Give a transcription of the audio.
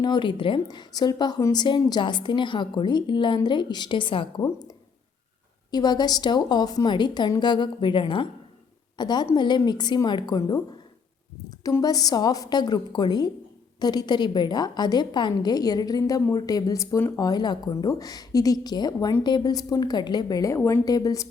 ತಿನ್ನೋರಿದ್ದರೆ ಸ್ವಲ್ಪ ಹುಣಸೆಹಣ್ಣು ಜಾಸ್ತಿನೇ ಹಾಕ್ಕೊಳ್ಳಿ, ಇಲ್ಲಾಂದರೆ ಇಷ್ಟೇ ಸಾಕು. ಇವಾಗ ಸ್ಟವ್ ಆಫ್ ಮಾಡಿ ತಣ್ಣಗಾಗಕ್ಕೆ ಬಿಡೋಣ. ಅದಾದಮೇಲೆ ಮಿಕ್ಸಿ ಮಾಡಿಕೊಂಡು ತುಂಬ ಸಾಫ್ಟಾಗಿ ರುಬ್ಕೊಳ್ಳಿ, ತರಿ ತರಿ ಬೇಡ. ಅದೇ ಪ್ಯಾನ್ಗೆ 2ರಿಂದ 3 table spoon oil ಹಾಕ್ಕೊಂಡು ಇದಕ್ಕೆ 1 ಟೇಬಲ್ ಸ್ಪೂನ್ ಕಡಲೆಬೇಳೆ, 1 ಟೇಬಲ್.